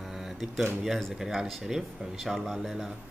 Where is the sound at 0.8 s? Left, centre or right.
Centre.